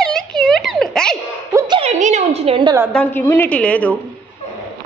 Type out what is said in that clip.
Cute. ఏయ్ పుచ్చ, నేనే ఉంచిన ఎండలో, దానికి ఇమ్యూనిటీ లేదు.